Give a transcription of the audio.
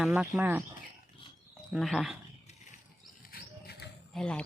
มมากๆนะคะ หลายๆ